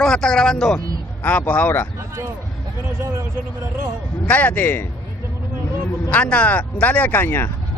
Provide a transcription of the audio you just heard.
Roja está grabando. Ah, pues ahora. Macho, ¿por qué no sabes lo que son números rojos? Cállate. Anda, dale a caña.